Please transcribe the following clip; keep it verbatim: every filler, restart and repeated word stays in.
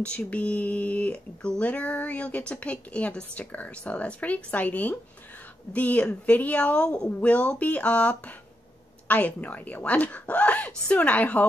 To be glitter you'll get to pick and a sticker. So that's pretty exciting. The video will be up, I have no idea when. Soon, I hope.